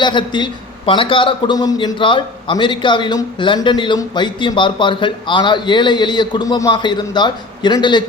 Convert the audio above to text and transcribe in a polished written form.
தமிழகத்தில் பணக்கார குடும்பம் என்றால் அமெரிக்காவிலும் லண்டனிலும் வைத்தியம் பார்ப்பார்கள். ஆனால் ஏழை எளிய குடும்பமாக இருந்தால் 2 லட்சம்.